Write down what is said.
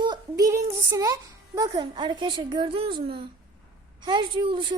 Bu birincisine bakın arkadaşlar, gördünüz mü? Her şeye ulaşabiliyor.